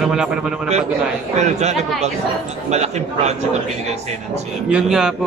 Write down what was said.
Wala pa naman ako napatunayan. Pero dyan, ano ba malaking project ang binigay sa'yo ng GMA? Yun nga po.